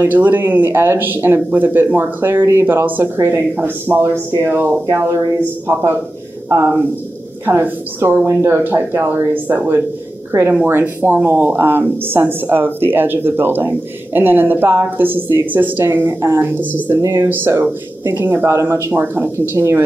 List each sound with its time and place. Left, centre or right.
0.0 s speech: right
7.4 s speech: right
10.6 s speech: right